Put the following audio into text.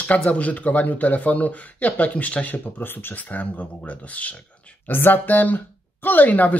Przeszkadza w użytkowaniu telefonu. Ja po jakimś czasie po prostu przestałem go w ogóle dostrzegać. Zatem kolejna